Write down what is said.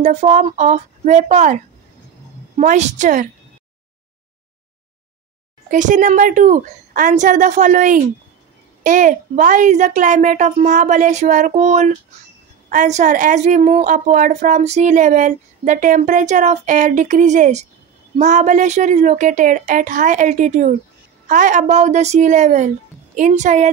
The form of vapor, moisture. Question number 2. Answer the following. A. Why is the climate of Mahabaleshwar cool? Answer. As we move upward from sea level, the temperature of air decreases. Mahabaleshwar is located at high altitude, high above the sea level, in Sahyadri.